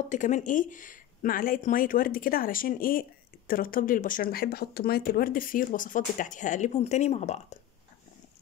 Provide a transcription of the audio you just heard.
كمان إيه معلقه مية ورد كده علشان إيه ترطب لي البشرة. أنا بحب أحط مية الورد في الوصفات بتاعتي. هقلبهم تاني مع بعض.